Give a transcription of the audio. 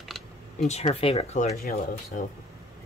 And her favorite color is yellow, so.